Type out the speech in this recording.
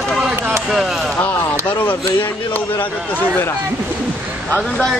हा, बरोबर. दहीहंडीला उभे राहतात तसे उभे राहा. अजून काय?